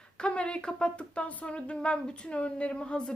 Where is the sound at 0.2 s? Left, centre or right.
Left.